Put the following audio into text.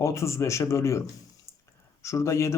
35'e bölüyorum. Şurada 7.